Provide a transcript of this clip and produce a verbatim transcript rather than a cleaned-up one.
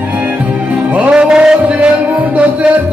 Como si el mundo se